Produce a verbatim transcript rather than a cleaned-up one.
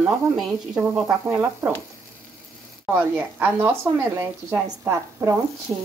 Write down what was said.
Novamente, e já vou voltar com ela pronta. Olha, a nossa omelete já está prontinha.